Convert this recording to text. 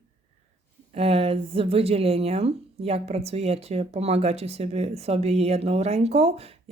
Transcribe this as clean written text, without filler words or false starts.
Z wydzieleniem, jak pracujecie, pomagacie sobie jedną ręką.